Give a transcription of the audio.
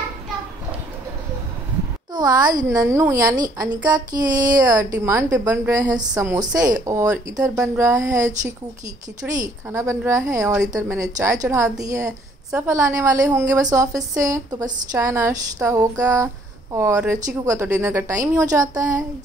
तो आज नन्नू यानी अनिका के डिमांड पे बन रहे हैं समोसे और इधर बन रहा है चीकू की खिचड़ी, खाना बन रहा है। और इधर मैंने चाय चढ़ा दी है। सफल आने वाले होंगे बस ऑफिस से, तो बस चाय नाश्ता होगा। और चीकू का तो डिनर का टाइम ही हो जाता है।